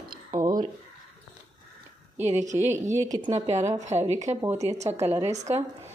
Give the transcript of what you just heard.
और ये देखिए ये कितना प्यारा फैब्रिक है, बहुत ही अच्छा कलर है इसका।